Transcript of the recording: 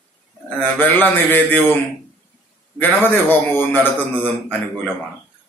വെള്ള നിവേദ്യവും ഗണപതി ഹോമവും നടത്തുന്നതും അനുകൂലമാണ്.